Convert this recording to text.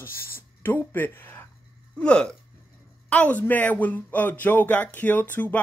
Stupid. Look, I was mad when Joe got killed too by